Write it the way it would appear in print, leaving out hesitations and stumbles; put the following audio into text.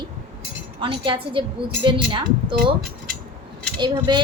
অনেকে আছে যে বুঝবেনই না, তো এইভাবে।